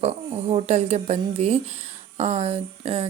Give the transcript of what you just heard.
ಹೋಟೆಲ್ಗೆ ಬಂದ್ವಿ.